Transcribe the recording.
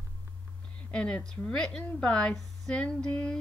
And it's written by Cindy